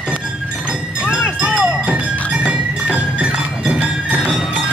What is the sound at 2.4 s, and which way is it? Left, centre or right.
Music, right.